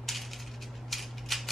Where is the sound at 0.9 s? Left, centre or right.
Centre.